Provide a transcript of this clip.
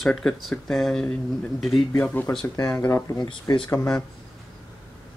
Set कर सकते हैं, डिलीट भी आप लोग कर सकते हैं अगर आप लोगों की स्पेस कम है।